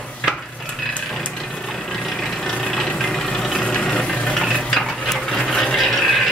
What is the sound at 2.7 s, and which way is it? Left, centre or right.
Vehicle, centre.